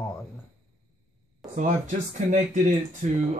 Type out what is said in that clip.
On. So I've just connected it to